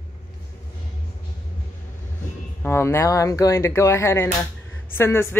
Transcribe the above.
Well, now I'm going to go ahead and send this